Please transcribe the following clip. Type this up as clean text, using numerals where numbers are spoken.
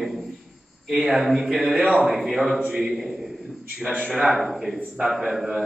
E a Michele Leone, che oggi ci lascerà perché sta per